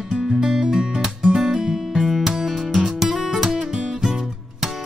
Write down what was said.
(no speech)